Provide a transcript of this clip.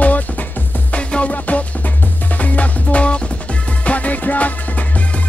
Me no wrap up, me a smoke, panic can.